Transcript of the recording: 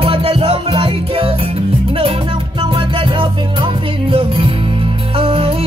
Other love like yours. No, no, no other loving, loving, no. I.